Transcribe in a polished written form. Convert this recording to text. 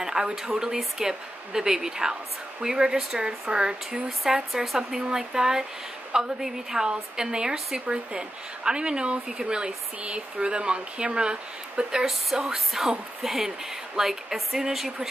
And I would totally skip the baby towels. We registered for 2 sets or something like that of the baby towels, and they are super thin. I don't even know if you can really see through them on camera, but they're so, so thin. Like, as soon as you put